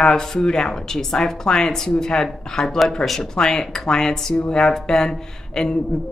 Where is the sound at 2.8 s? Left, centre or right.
Centre.